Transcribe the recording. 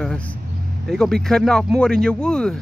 They gonna be cutting off more than your wood.